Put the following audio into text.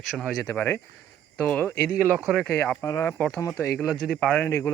হয়ে যেতে পারে। তো এদিকে লক্ষ্য রেখে আপনারা প্রথমত এগুলো যদি পারেন রেগুলার।